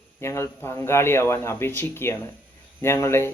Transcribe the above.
ഞങ്ങൾ പങ്കാളിയാവാൻ അപേക്ഷിക്കുകയാണ്. ഞങ്ങളുടെ.